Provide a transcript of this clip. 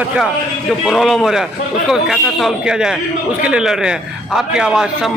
का जो प्रॉब्लम हो रहा है उसको कैसा सॉल्व किया जाए उसके लिए लड़ रहे हैं। आपकी आवाज़।